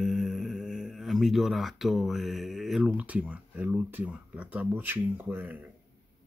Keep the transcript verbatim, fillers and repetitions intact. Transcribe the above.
Ha migliorato, è, è l'ultima, è l'ultima, la Tabo cinque.